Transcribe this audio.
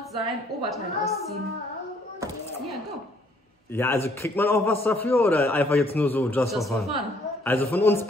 Sein Oberteil ausziehen. Ja, go. Ja, also kriegt man auch was dafür oder einfach jetzt nur so just for fun? Fun. Also von uns.